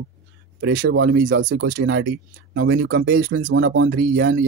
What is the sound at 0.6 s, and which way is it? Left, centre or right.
Speech, right.